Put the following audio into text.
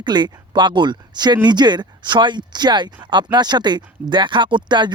দেখলে পাগল, সে নিজের স্ব ইচ্ছায় আপনার সাথে দেখা করতে আসবে।